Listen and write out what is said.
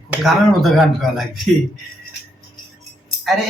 গানের মতো গান করা লাগবে। আরে।